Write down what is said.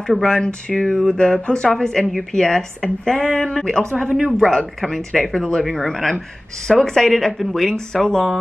To run to the post office and UPS, and then we also have a new rug coming today for the living room, and I'm so excited. I've been waiting so long.